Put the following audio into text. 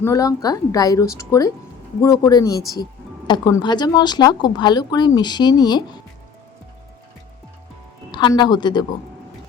লঙ্কা dry roast করে গুঁড়ো করে নিয়েছি। এখন ভাজা মশলা খুব ভালো করে মিশিয়ে নিয়ে ঠান্ডা হতে দেব।